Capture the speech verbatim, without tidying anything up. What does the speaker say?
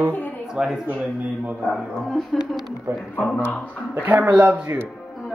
That's why he's filming me more than you. Break the camera. The camera loves you.